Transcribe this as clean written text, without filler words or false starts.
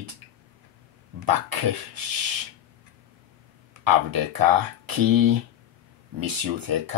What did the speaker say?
Bakesh Avdeka ki misyoteka.